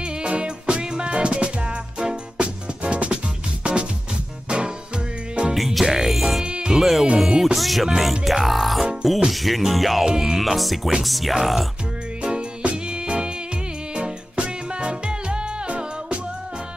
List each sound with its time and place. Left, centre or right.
0.0 s music: right
2.0 s music: centre
2.4 s music: right
5.5 s music: centre
6.4 s insect: right
6.7 s music: centre
7.5 s music: centre
12.2 s music: right